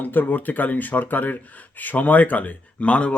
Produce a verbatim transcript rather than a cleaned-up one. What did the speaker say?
অন্তর্বর্তীকালীন সরকারের সময়কালে মানব।